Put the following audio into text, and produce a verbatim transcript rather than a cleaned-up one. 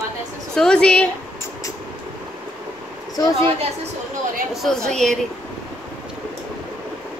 सूजी सूजी सूजी ये रही।